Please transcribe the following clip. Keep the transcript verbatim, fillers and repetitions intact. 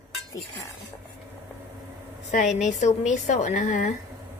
สีขาว ใส่ในซุปมิโซะนะคะ